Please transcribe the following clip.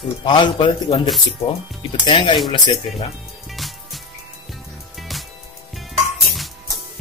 ஒரு பாகு பதத்துக்கு வந்துருச்சு. இப்போ தேங்காய் உள்ள சேர்த்துடலாம்.